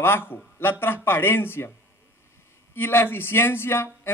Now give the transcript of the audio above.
Trabajo, la transparencia y la eficiencia.